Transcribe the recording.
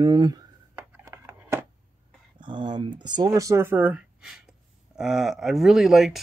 The Silver Surfer, I really liked.